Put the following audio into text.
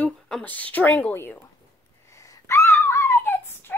I'm gonna strangle you. I don't wanna get strangled.